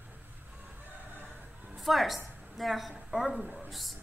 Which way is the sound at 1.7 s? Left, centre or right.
Centre.